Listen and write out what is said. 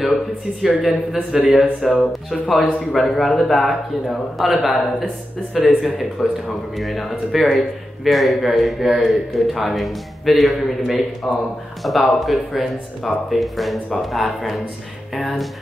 Pixie's here again for this video, so she'll probably just be running around in the back, you know. On a bad note, this video is gonna hit close to home for me right now. It's a very, very, very, very good timing video for me to make about good friends, about fake friends, about bad friends, and